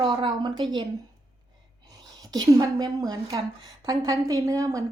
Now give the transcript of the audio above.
รอเรามันก็เย็น กินมันไม่เหมือนกัน ทั้งที่เนื้อเหมือน